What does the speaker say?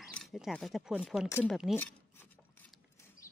จ๊จ๋าก็จะพรวนๆ ขึ้นแบบนี้